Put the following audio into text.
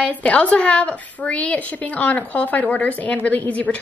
They also have free shipping on qualified orders and really easy returns.